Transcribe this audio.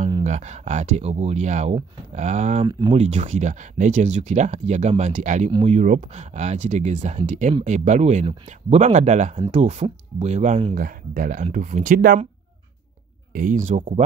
Nga ate oba oli awo mulijjukira, naye kyenzijukira yagamba nti ali mu Europe. Kitegeeza nti ebbaluwa eno bwebanga ddala ntuufu, bwebanga ddala ntuufu, nkiddamu, eyinza okuba.